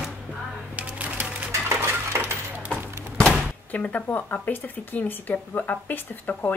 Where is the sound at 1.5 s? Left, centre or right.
Right.